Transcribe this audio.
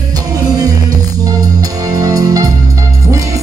Todo el universo. Fuiste.